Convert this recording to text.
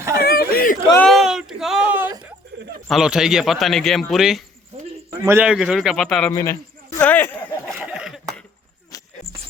Cut cut. હાલો, થઈ ગયા પત્તાની game પૂરી. મજા આવી ગઈ થોડીક પત્તા રમીને. એ!